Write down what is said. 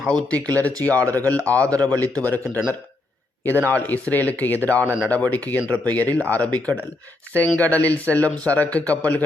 Houthi கிளர்ச்சியாளர்கள் ஆதரவளித்து வருகின்றனர். இதனால் இஸ்ரேலுக்கு எதிரான நடவடிக்கை என்ற பெயரில் அரபிக்கடல், செங்கடலில் செல்லும் சரக்கு கப்பல்கள்.